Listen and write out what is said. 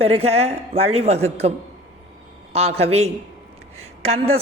பெருக வழிவகுக்கும். ஆகவே கந்த